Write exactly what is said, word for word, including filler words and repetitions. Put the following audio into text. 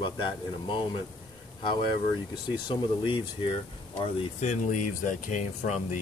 About that in a moment. However, you can see some of the leaves here are the thin leaves that came from the